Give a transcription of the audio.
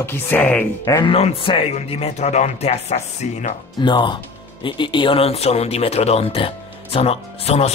Chi sei? E non sei un Dimetrodonte assassino. No, io non sono un Dimetrodonte. Sono